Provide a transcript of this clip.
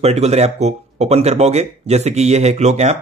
Particular app को open कर पाओगे। जैसे कि ये है क्लॉक ऐप।